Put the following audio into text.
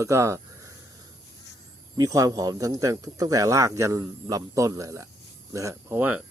แล้วก็ มีความหอมตั้งแต่รากยันลำต้นเลยแหละนะฮะเพราะว่า